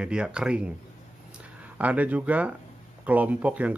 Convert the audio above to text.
Media kering. Ada juga kelompok yang